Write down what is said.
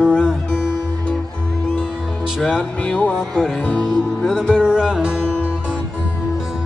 Run. Tried me a walk, but ain't nothing but a run.